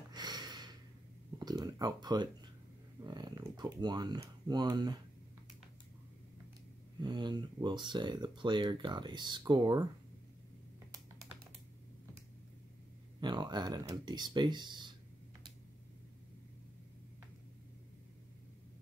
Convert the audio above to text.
We'll do an output, and we'll put 1, 1, and we'll say the player got a score, and I'll add an empty space.